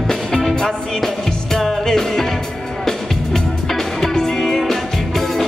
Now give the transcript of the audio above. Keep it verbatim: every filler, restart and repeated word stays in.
I see that you're styling, seeing that you.